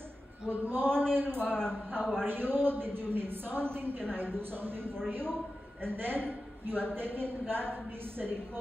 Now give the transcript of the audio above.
Good morning, how are you? Did you need something? Can I do something for you? And then you are taking God misericordia.